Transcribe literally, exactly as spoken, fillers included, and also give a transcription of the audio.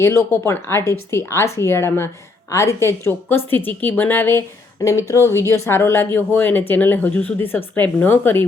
એ લોકો પણ આ ટિપ્સથી આ શિયાળામાં આ રીતે ચોક્કસથી ચીકી બનાવે. અને મિત્રો, વિડીયો સારો લાગ્યો હોય અને ચેનલને હજુ સુધી સબસ્ક્રાઈબ ન કરી.